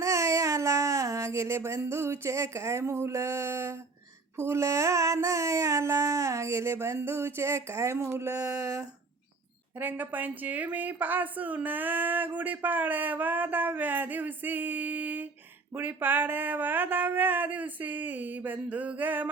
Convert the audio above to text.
आणायाला गेले बंधूचे काय मुलं, फुलं आणायाला गेले बंधूचे काय मुलं. रंगपंचमी पासून गुढीपाडवा दहाव्या दिवशी, गुढीपाडवा दहाव्या दिवशी बंधू ग.